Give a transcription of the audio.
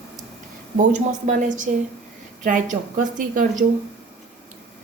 બહુ જ મસ્ત બને છે, ટ્રાય ચોક્કસથી કરજો.